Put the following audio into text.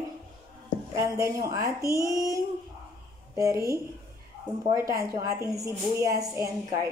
And then yung ating very important, yung ating sibuyas and garlic.